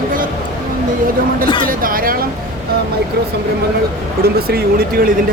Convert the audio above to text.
നിയോജകമണ്ഡലത്തിലെ ധാരാളം മൈക്രോ സംരംഭങ്ങൾ, കുടുംബശ്രീ യൂണിറ്റുകൾ ഇതിന്റെ.